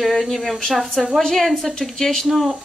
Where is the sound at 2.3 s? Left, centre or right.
Centre.